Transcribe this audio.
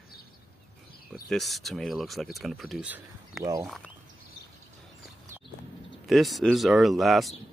But this tomato looks like it's going to produce well. This is our last